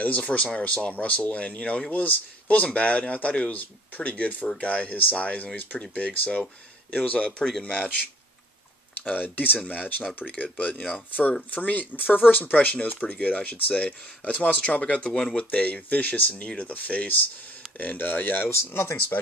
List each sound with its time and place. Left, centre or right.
0.0 s speech: left
9.0 s speech: left